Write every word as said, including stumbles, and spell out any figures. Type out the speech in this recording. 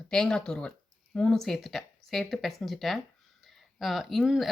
தேங்காய் துருவல் மூணும் சேர்த்துட்டேன். சேர்த்து பிசைஞ்சிட்டேன். இன்.